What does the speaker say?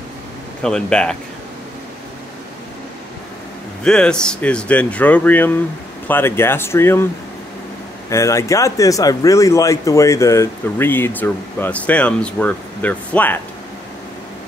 Coming back. This is Dendrobium platygastrium. And I got this, I really like the way the reeds or stems were, they're flat.